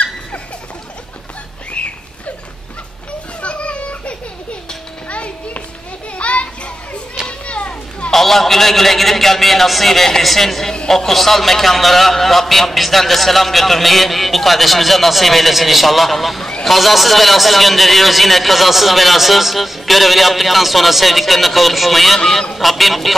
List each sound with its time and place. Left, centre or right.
1.8 s a sound: left
3.4 s children playing: left
5.1 s children playing: left
8.1 s a man's voice: centre